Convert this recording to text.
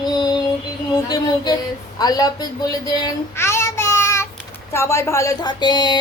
মুখে মুখে মুখে আল্লাহ হাফেজ বলে দেন। সবাই ভালো থাকেন।